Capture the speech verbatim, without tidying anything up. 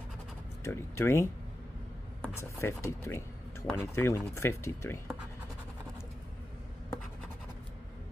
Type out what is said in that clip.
thirty-three. It's a fifty-three. twenty-three, we need fifty-three.